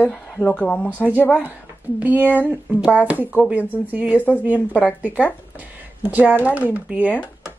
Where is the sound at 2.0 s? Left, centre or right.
Right.